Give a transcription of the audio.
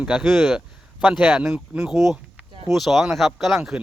ก็คือฟันแท้หนึ่งคู่ คู่สองนะครับกำลังขึ้น